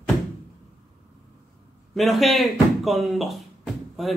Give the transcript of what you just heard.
Me enojé con vos.